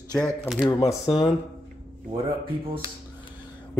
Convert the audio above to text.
Jack. I'm here with my son. What up, peoples?